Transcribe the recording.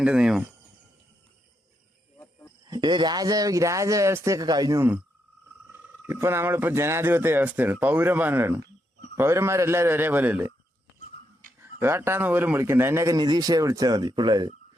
നിയമം. ഈ രാജവ്യവസ്ഥയൊക്കെ കഴിഞ്ഞു. ഇപ്പൊ നമ്മളിപ്പോ ജനാധിപത്യ വ്യവസ്ഥയാണ്, പൗരന്മാരാണ്. പൗരന്മാരെല്ലാവരും ഒരേപോലെയല്ലേ? ഏട്ടാന്ന് പോലും വിളിക്കണ്ട, എന്നെയൊക്കെ നിതീഷയെ വിളിച്ചാൽ മതി പിള്ളേര്.